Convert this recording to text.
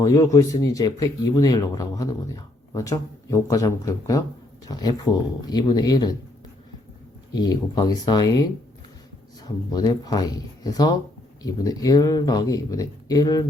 이걸 구했으니 이제 f의 2분의 1 넣으라고 하는 거네요. 맞죠? 요거까지 한번 구해볼까요? 자, f 2분의 1은 2 곱하기 sin 3분의 파이 해서 2분의 1 더하기 2분의 1.